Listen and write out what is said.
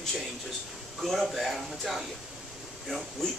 Changes, good or bad, I'm gonna tell you. You know, we,